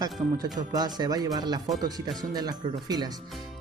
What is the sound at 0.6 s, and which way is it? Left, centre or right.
Speech, centre.